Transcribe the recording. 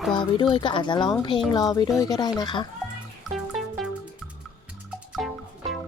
กวาไปด้วยก็อาจจะร้องเพลงรอไปด้วยก็ได้นะคะ